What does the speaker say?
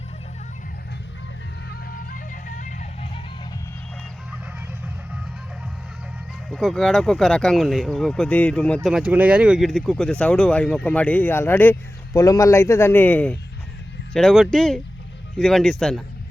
ఒక్కొక్క కాడ ఒక్కొక్క రకంగా ఉన్నాయి. కొద్ది ఇటు మొత్తం మంచిగా ఉన్నాయి కానీ ఇటు దిక్కు కొద్ది సౌడు అవి మొక్క మాడి ఆల్రెడీ పొలం మళ్ళీ అయితే దాన్ని చెడగొట్టి ఇది పండిస్తాను.